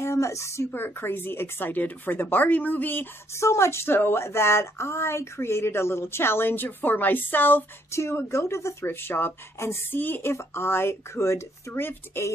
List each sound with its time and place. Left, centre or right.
0.0 s speech: left
0.7 s speech: left
3.3 s speech: left
7.9 s speech: left